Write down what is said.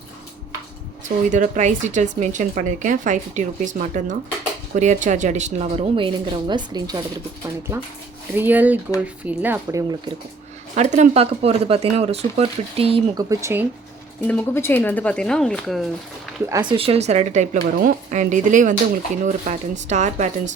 So இதோட price details mention பண்ணியிருக்கேன். 550 rupees மட்டும்தான். கொரியர் சார்ஜ் அடிஷ்னலாக வரும். வேணுங்கிறவங்க ஸ்க்ரீன்ஷாட் எடுத்து புக் பண்ணிக்கலாம். ரியல் கோல்ட் ஃபீலில் அப்படியே உங்களுக்கு இருக்கும். அடுத்து நம்ம பார்க்க போகிறது பார்த்தீங்கன்னா ஒரு சூப்பர் ப்ரிட்டி முகப்பு செயின். இந்த முகப்பு செயின் வந்து பார்த்திங்கன்னா உங்களுக்கு ஆஸ் யூஷுவல் சரடு டைப்பில் வரும். அண்ட் இதிலே வந்து உங்களுக்கு இன்னொரு pattern, star patterns.